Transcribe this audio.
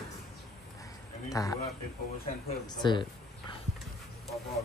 อันนี้ถือว่าเป็นโปรโมชั่นเพิ่ม ซื้อ พ่อ